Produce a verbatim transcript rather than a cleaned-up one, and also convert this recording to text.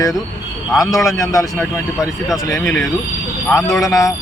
లేదు, ఆందోళన చెందాల్సినటువంటి పరిస్థితి అసలు ఏమీ లేదు. ఆందోళన.